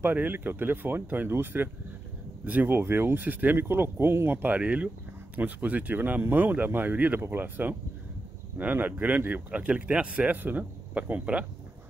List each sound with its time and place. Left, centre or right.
0.0 s speech: right